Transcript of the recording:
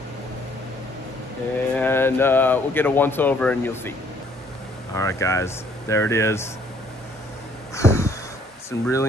And we'll get a once over and you'll see. All right, guys, there it is. Some really